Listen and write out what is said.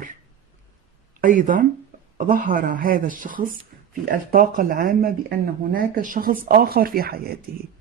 أيضا ظهر هذا الشخص في الطاقة العامة بأن هناك شخص آخر في حياته.